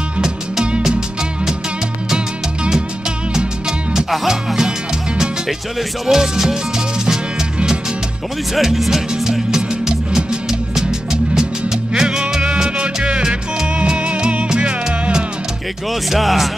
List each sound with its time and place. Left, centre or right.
3.9 s music: centre
4.6 s music: centre
8.5 s speech: centre
9.1 s music: centre
15.9 s speech: centre